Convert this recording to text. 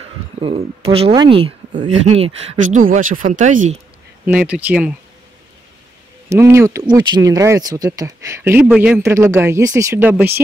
Пожеланий, вернее, жду ваших фантазий на эту тему. Но мне вот очень не нравится вот это. Либо я им предлагаю, если сюда бассейн.